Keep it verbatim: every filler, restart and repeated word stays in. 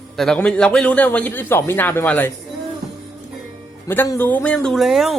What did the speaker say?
แต่เราก็ไม่เราไม่รู้นะวันยี่สิบสองมีนาเป็นวันอะไร ไม่ต้องดูไม่ต้องดูแล้ว